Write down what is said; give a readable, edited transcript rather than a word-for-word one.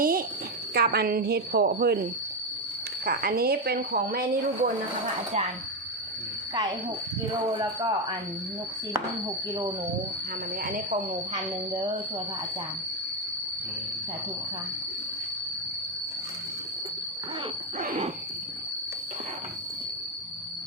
นี้กับอันเห็ดเพาะเพิ่น ค่ะ อันนี้เป็นของแม่นิรุบลนะคะพระอาจารย์ ไก่6 กิโลแล้วก็อันนกซีน6 กิโลหนูค่ะมันนี้อันนี้ของหนู1,000เด้อช่วยพระอาจารย์ สาธุค่ะ